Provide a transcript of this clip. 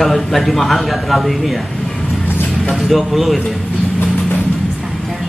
Kalau laju mahal nggak terlalu ini ya. 120 gitu ya. Standar.